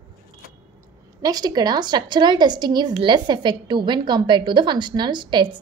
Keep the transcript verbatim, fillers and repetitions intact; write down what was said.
Next ఇక్కడ structural testing is less effective when compare to the functional test.